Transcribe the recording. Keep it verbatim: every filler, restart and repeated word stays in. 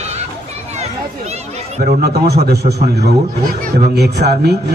এর অন্যতম সদস্য সুনীল বাবু এবং এক্স আর্মি।